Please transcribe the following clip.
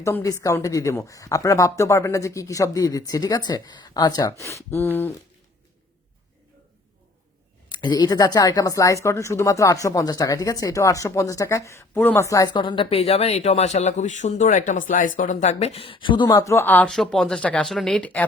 একদম ডিসকাউন্টে দিয়ে দেবো, আপনারা ভাবতেও পারবেন না যে কি কি সব দিয়ে দিচ্ছি, ঠিক আছে? আচ্ছা, এটা যাচ্ছে আরেকটা মাসলাইজ কটন, শুধুমাত্র 850 টাকায়, ঠিক আছে? এটাও 850 টাকায় পুরো মাসলাইজ কটনটা পেয়ে যাবেন। এটাও মাশাআল্লাহ খুবই সুন্দর একটা মাসলাইজ কটন থাকবে, শুধুমাত্র 850 টাকা। আসলে নেট।